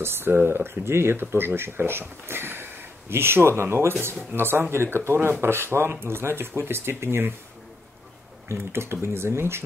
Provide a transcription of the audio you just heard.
От людей, и это тоже очень хорошо. Еще одна новость, на самом деле, которая прошла, вы знаете, в какой-то степени, не то чтобы незамеченно,